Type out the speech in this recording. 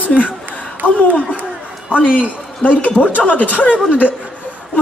어머, 아니 나 이렇게 멀쩡하게 차려입었는데. 어머.